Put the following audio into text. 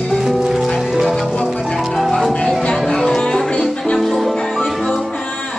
อันนี้เราพวกมาจาก เพลงประจำกลุ่มค่ะ XO ค่ะ